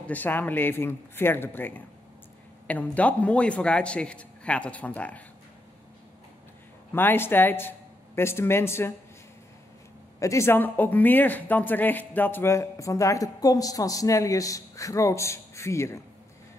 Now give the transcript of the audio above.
De samenleving verder brengen. En om dat mooie vooruitzicht gaat het vandaag. Majesteit, beste mensen, het is dan ook meer dan terecht dat we vandaag de komst van Snellius groots vieren.